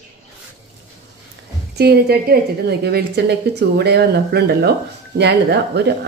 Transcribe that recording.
ചീനച്ചട്ടി വെച്ചിട്ട് നോക്കിയാൽ വെളിച്ചെണ്ണയ്ക്ക് ചൂടേ വന്നപ്പോഴുണ്ടല്ലോ ഞാനിതാ ഒരു